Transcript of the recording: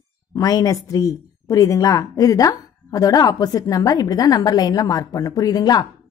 -3. புரியுதுங்களா? இதுதான் அதோட ஆப்போசிட் நம்பர். இப்படி தான் நம்பர் லைனில் மார்க் பண்ணும். புரியுதுங்களா?